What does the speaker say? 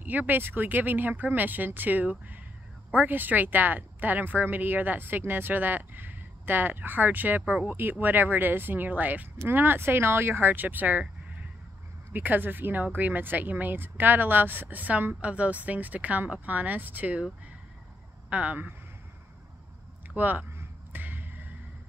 You're basically giving him permission to orchestrate that infirmity or that sickness or that hardship or whatever it is in your life. And I'm not saying all your hardships are because of, you know, agreements that you made. God allows some of those things to come upon us to, well,